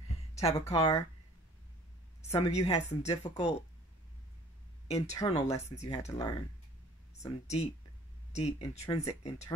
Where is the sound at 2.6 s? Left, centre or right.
Centre.